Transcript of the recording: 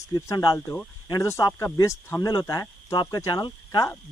description डालते हो and दोस्तों आपका बेस्ट थंबनेल होता है तो आपका चैनल का